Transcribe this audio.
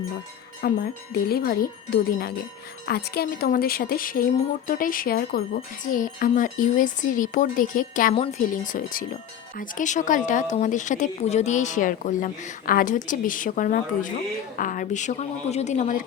আমার ডেলিভারি দুদিন আগে। আজকে আমি তোমাদের সাথে সেই মুহূর্তটাই শেয়ার করব যে আমার ইউএসজি রিপোর্ট দেখে কেমন ফিলিংস হয়েছিল। আজকে সকালটা তোমাদের সাথে পুজো দিয়েই শেয়ার করলাম। আজ হচ্ছে বিশ্বকর্মা পুজো, আর বিশ্বকর্মা পুজোর দিন আমাদের।